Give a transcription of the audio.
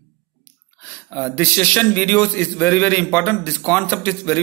This session videos is very, very important. This concept is very,